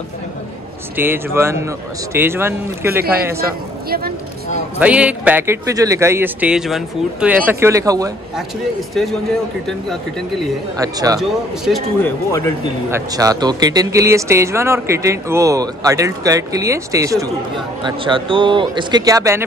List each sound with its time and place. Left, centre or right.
0.9 s speech: centre
3.0 s speech: right
4.7 s speech: centre
8.9 s speech: centre
10.8 s speech: centre
11.1 s speech: centre
12.9 s speech: centre